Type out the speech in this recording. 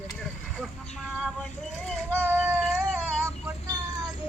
அம்மா பொண்ணு பொண்ணாது.